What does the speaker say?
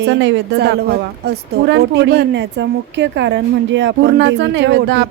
नैवेद्य दाखवावा. असतो. पुरणपोळी भरण्याचा मुख्य कारण म्हणजे आपण पुरणाचा नैवेद्य.